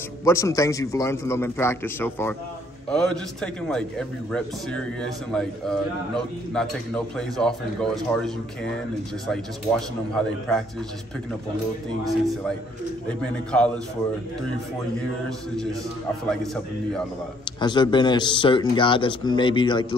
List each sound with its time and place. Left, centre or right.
0.2 s a man's voice: centre
13.2 s a man's voice: centre
15.2 s a man's voice: centre
17.6 s speech: centre